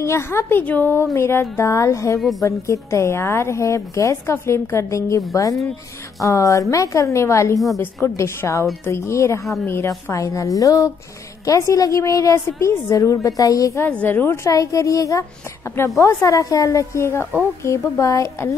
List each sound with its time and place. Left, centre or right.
0.0 s a woman's voice: left
1.1 s a woman's voice: left
13.8 s speech: left
14.4 s a woman's voice: left